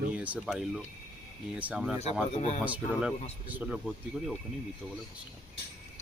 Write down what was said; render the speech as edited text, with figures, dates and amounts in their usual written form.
নিয়ে এসে বাড়ির লোক নিয়ে এসে আমরা কামারপুকুর হসপিটালে ভর্তি করি, ওখানেই মৃত বলে ঘোষণা করি।